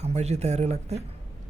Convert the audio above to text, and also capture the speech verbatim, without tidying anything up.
थांबायची तयारी लागते.